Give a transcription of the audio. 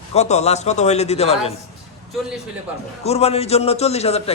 কত লাস্ট কত হইলে দিতে পারবেন? 40 হইলে পারবো। কুরবানির জন্য 40,000 টাকা।